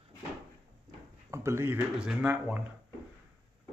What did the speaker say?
I believe it was in that one.